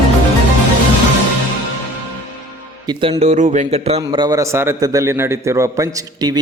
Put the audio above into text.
ಕಿತ್ತಂಡೂರು ವೆಂಕಟರಾಮ್ ರವರ ಸಾರಥ್ಯದಲ್ಲಿ ನಡೆಯುತ್ತಿರುವ punch TV.